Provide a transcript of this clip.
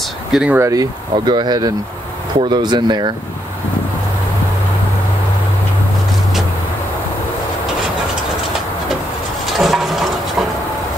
Getting ready. I'll go ahead and pour those in there.